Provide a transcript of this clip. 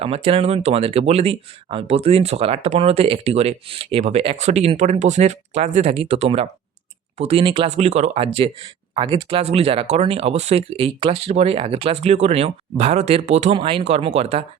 আমার চ্যানেল নতুন, তোমাদেরকে বলে দিই, আমি প্রতিদিন সকাল 8:15-তে একটি করে এভাবে 100টি ইম্পর্টেন্ট প্রশ্নের ক্লাস দিয়ে থাকি। তো তোমরা প্রতিদিন এই ক্লাসগুলি করো। আর যে আগের ক্লাসগুলি যারা করনি, অবশ্যই এই ক্লাসটির পরে আগের ক্লাসগুলিও করে নিও। ভারতের প্রথম আইন কর্মকর্তা।